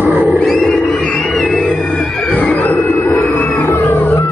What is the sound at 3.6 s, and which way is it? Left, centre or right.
Cat, left.